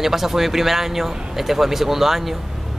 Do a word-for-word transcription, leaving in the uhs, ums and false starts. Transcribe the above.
El año pasado fue mi primer año, este fue mi segundo año.